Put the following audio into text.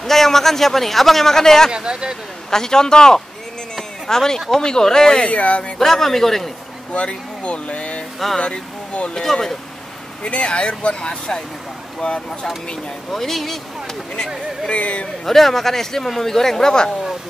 Enggak, yang makan siapa nih? Abang yang makan deh ya. Kasih contoh. Ini nih. Apa nih? Oh, mie goreng. Oh iya, mie goreng. Berapa mie goreng nih? 2.000 boleh, 3.000 boleh. Itu apa itu? Ini air buat masak ini, Pak. Buat masak mie-nya itu. Oh, ini. Ini krim. Udah makan es krim sama mie goreng berapa? Oh,